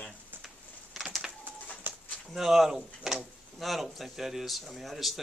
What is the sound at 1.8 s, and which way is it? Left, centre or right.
Bird, right.